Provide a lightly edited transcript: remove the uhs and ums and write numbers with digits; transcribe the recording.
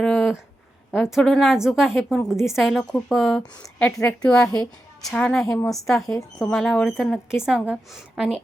तर थोडं नाजूक आहे, पण दिसायला खूप ॲट्रॅक्टिव्ह आहे, छान आहे, मस्त आहे. तुम्हाला आवडतं नक्की सांगा. आणि.